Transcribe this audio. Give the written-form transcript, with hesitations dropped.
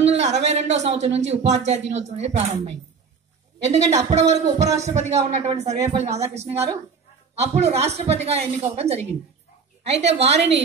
1962వ సంవత్సరం నుంచి ఉపాధ్యాయ దినోత్సవం అనేది ప్రారంభమైంది. ఎందుకంటే అప్పటి వరకు ఉపరాష్ట్రపతిగా ఉన్నటువంటి సర్వేపల్లి రాధాకృష్ణ గారు అప్పుడు రాష్ట్రపతిగా ఎన్నికవడం జరిగింది. అయితే వారిని